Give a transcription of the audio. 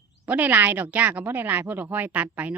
บ่ได้หลายดอกจ้า ก็บ่ได้หลายโพดดอก ค่อยตัดไปเนาะ